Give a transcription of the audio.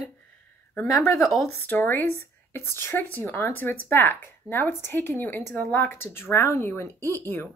Remember the old stories? It's tricked you onto its back. Now it's taken you into the loch to drown you and eat you.